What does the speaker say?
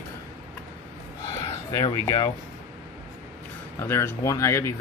There we go. Now there's one, I gotta be